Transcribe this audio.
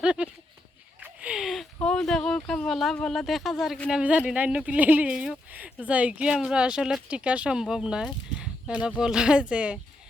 ও দেখো, বলা বলা দেখা যার কিনা আমি জানি না, অন্য পিলে যাই কি আমরা আসলে টিকা সম্ভব নয়। মানে বলা যে।